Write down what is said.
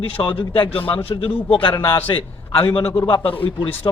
সহযোগিতা একজন মানুষের যদি উপকারে না আসে, আমি মনে করবো আপনার ওই পরিশ্রম।